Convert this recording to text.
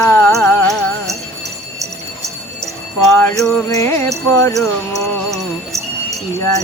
পরমে পরম।